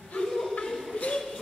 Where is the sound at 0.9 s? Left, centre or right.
Left.